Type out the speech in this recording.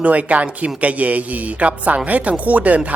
นวยการคิมกะเยฮีกลับสั่งให้ทั้งคู่เดินท